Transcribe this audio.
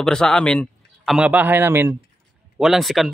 Pero sa amin, ang mga bahay namin, walang second.